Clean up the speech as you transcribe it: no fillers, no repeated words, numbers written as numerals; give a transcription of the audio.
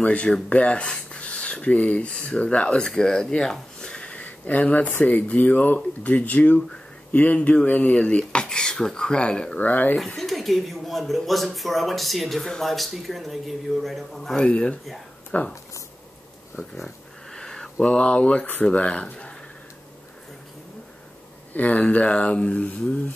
Was your best speech, so that was good, yeah. And let's see, you didn't do any of the extra credit, right? I think I gave you one, but it wasn't for, I went to see a different live speaker and then I gave you a write-up on that. Oh, you did? Yeah. Oh, okay. Well, I'll look for that. Yeah. Thank you. And,